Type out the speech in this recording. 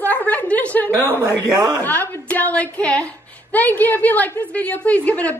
Our rendition. Oh my God. Of Delicate. Thank you. If you like this video, please give it a